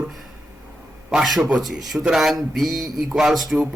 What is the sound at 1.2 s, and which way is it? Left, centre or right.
A man's voice, centre.